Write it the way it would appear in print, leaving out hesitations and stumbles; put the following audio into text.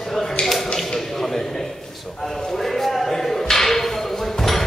金そう。